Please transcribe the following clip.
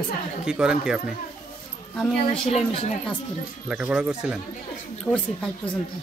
কি করেন কি আপনি? আমি সেলাই মেশিনের কাজ করি। লেখাপড়া করছিলেন? করছি 5 পর্যন্ত।